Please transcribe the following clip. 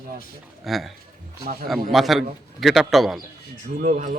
আছে। হ্যাঁ। মাথার গেট আপটা ভালো। ঝুলও ভালো।